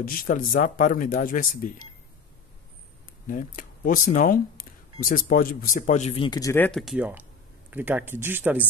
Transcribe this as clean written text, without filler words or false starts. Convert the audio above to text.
Digitalizar para unidade USB, né? Ou se não, você pode vir aqui direto aqui, ó, clicar aqui digitalizar.